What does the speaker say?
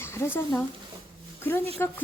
다르잖아. 그러니까.